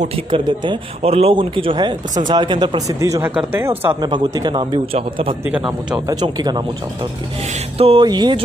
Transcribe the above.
ठीक कर देते हैं और लोग उनकी जो है संसार के अंदर प्रसिद्धि जो है करते हैं और साथ में भगवती का नाम भी ऊंचा होता है, भक्ति का नाम ऊंचा होता है, चौकी का नाम ऊंचा होता है उनकी। तो ये जो।